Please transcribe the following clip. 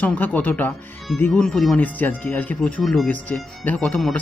সংখ্যা কতটা দ্বিগুণ পরিমাণ এসছে আজকে। আজকে প্রচুর লোক এসছে। দেখো কত মোটর।